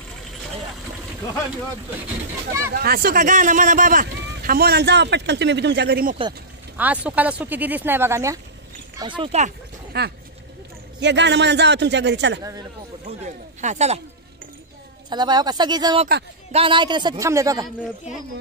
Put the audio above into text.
हा सुका गाणं म्हणा बाबा. हा मोना जावा पटकन तुम्ही बी तुमच्या घरी मोकळं. आज सुखाला सुट्टी दिलीच नाही बघा म्या, पण सुका हा ये गाणं म्हणा, जावा तुमच्या घरी. चला हा चला चला बाय. हो का सगळीजण हो का गाणं ऐकण्यासाठी थांबले बघा.